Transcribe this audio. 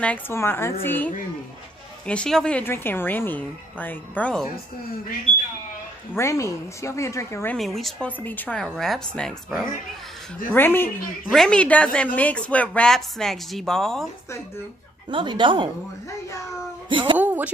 Snacks with my auntie. Remy. And she over here drinking Remy. Like, bro. Remy. She over here drinking Remy. We supposed to be trying Rap Snacks, bro. Remy doesn't mix with Rap Snacks, G-Ball. Yes, they do. No, they don't. Hey, y'all. Oh, what you